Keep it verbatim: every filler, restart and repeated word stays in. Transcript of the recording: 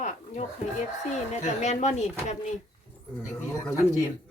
ยกให้ FC เนี่ยแต่แม่นบ่นี่แบบนี้ เออ อย่างนี้ เอาคัน ชัดเจน